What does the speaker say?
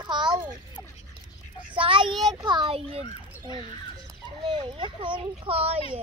खाओ। साये खाइए। ये हम खाए।